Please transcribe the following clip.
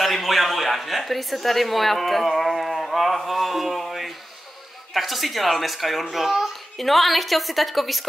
Tady moja, že? Prý se tady mojate. Ahoj. Tak co jsi dělal dneska, Jondo? No a nechtěl si taťko.